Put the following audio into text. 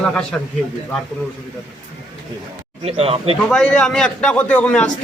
এলাকার শান্তি হয়ে যাবে, আর কোনো অসুবিধা নেই। আপনি সবাই আমি একটা কথা আজকে।